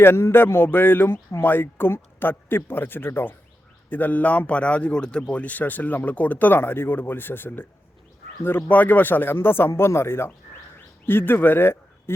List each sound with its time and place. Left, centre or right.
0.0 s a man's voice: left